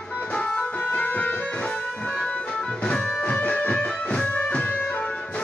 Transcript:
(no speech)